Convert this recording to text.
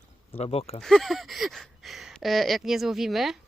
Baboka. Jak nie złowimy,